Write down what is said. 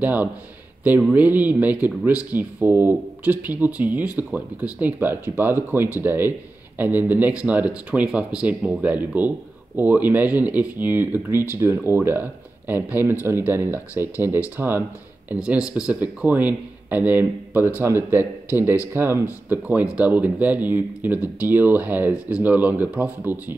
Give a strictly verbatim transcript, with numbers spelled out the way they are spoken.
Down, they really make it risky for just people to use the coin, because think about it, you buy the coin today and then the next night it's twenty-five percent more valuable. Or imagine if you agree to do an order and payment's only done in, like, say, ten days time, and it's in a specific coin, and then by the time that that ten days comes, the coin's doubled in value, you know, the deal has is no longer profitable to you.